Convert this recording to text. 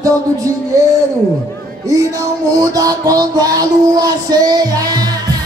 Dando dinheiro e não muda quando a lua cheia.